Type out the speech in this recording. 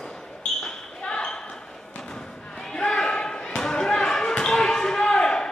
Get out! Get out! Good fight, Shania!